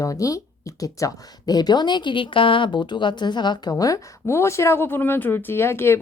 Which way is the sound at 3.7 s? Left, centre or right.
Left.